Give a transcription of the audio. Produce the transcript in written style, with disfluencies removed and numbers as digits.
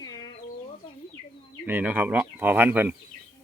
นี่นะครับเนาะพอพันธุ์เพิ่น